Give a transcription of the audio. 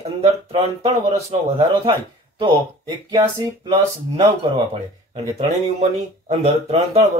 અંદર 3-3 વર્ષનો વધારો થાય તો 81 પ્લસ 9 કરવા પડે, કારણ કે ત્રણેયની ઉંમરની અંદર 3-3.